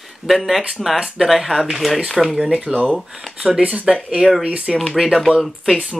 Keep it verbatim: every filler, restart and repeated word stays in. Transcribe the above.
The next mask that I have here is from Uniqlo. So this is the Airism Breathable Face